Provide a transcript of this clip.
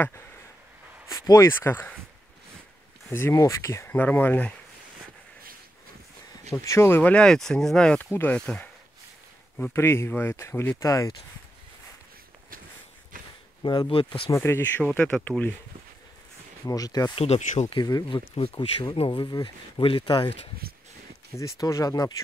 В поисках зимовки нормальной. Вот пчелы валяются, не знаю, откуда это. Выпрыгивают, вылетают. Надо будет посмотреть еще вот этот улей. Может, и оттуда пчелки выкучивают, ну, вылетают. Здесь тоже одна пчелка.